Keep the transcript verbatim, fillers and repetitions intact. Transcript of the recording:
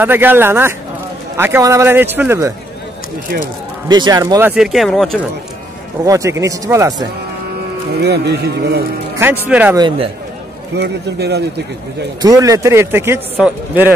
Gallan, ha? Aka, ona bilan nechi puldi bu? Besh yarim. Besh yarim. Bolasi erkakmi, urg'ochimi? Urg'ochi ekan. Nechinchi bolasi? Bu ham beshinchi bolasi. Qancha sut beradi bu endi? To'rt litr beradi erta kech. to'rt litr erta kech berar.